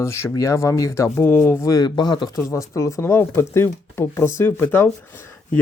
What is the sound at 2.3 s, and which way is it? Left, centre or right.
Speech, left.